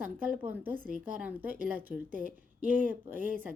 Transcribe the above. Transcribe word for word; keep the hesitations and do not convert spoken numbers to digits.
సంకల్పంతో శ్రీకారంతో ఇలా చెడితే ఏ ఏ.